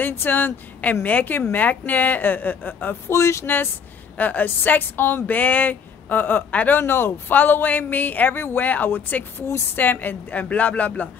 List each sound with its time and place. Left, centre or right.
0.0 s a woman's voice: left
3.1 s speech: left
3.4 s a woman's voice: left
6.8 s a woman's voice: left